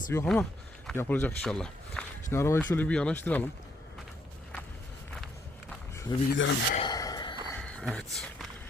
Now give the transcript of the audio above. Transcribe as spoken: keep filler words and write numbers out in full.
Yok ama yapılacak inşallah. Şimdi arabayı şöyle bir yanaştıralım. Şöyle bir gidelim. Evet.